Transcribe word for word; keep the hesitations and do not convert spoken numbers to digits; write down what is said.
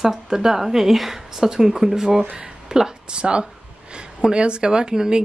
Satte där i så att hon kunde få plats här. Hon älskar verkligen att ligga.